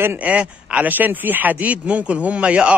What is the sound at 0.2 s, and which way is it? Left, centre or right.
A man's voice, centre.